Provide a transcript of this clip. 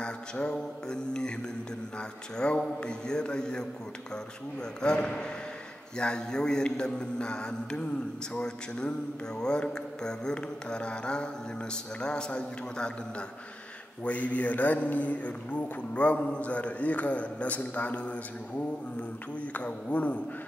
ቸው እኒህ ምንድን ናቸው ብዬ ጠየቅኩት። ከእርሱ በቀር ያየው የለምና፣ አንድም ሰዎችንም በወርቅ በብር ተራራ እየመሰለ አሳይቶታልና። ወይቤለኒ እሉ ኩሎሙ ዘርኢከ ለስልጣነ መሲሑ እሙንቱ ይከውኑ።